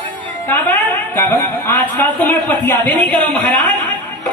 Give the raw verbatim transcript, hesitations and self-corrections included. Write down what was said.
काबर? काबर? आजकल तो मैं पतियाबे नहीं करो महाराज।